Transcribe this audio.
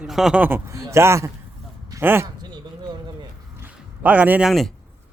จ้า ฮะ พากันเฮ็ดหยังนี่?